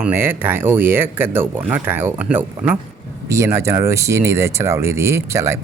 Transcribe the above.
နဲ့ဒိုင်အုပ်ရဲ့ကက်တုပ်ပေါ့နော်ဒိုင်အုပ်အနှုတ်ပေါ့နော်ပြီးရင်တော့ကျွန်တော်တို့ရှင်းနေတဲ့ခြေထောက်လေးတွေဖြတ်လိုက်။